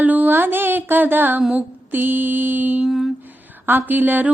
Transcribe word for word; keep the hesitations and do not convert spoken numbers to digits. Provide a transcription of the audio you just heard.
అదే కదా ముక్తి. అఖిల.